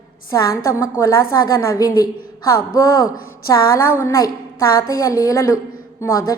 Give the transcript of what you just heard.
శాంతమ్మ కులాసాగా నవ్వింది. అబ్బో, చాలా ఉన్నాయి తాతయ్య లీలలు. మొదట్లో.